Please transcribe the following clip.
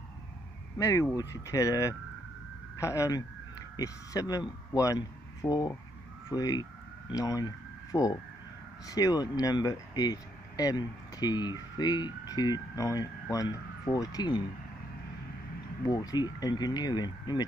Merrywater tiller pattern is 714394. Serial number is MT329114. Wolseley Engineering Limited.